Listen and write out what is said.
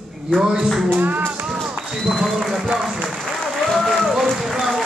Y hoy su... Sí, por favor, un aplauso. Jorge Bravo.